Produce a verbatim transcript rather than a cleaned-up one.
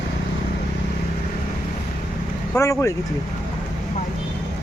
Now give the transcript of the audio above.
कोणाला गोळी घेतली?